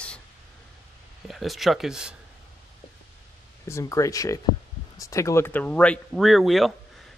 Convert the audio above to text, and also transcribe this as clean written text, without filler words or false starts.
Yeah, this truck is in great shape. Let's take a look at the right rear wheel.